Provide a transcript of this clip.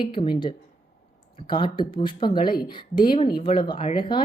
என்று. காட்டு புஷ்பங்களை தேவன் இவ்வளவு அழகாய்.